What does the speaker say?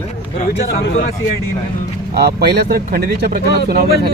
मी सांगतो ना सीआयडी. पहिल्या सर खंडणीच्या प्रकरणात सुनावणी झाली.